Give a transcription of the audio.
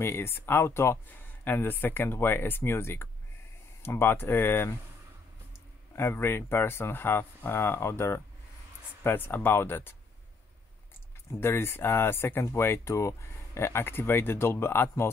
Me is auto, and the second way is music. But every person have other specs about it. There is a second way to activate the Dolby Atmos.